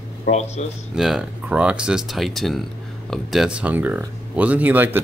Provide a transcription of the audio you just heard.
Kroxus? Yeah, Kroxus, Titan of Death's Hunger. Wasn't he like the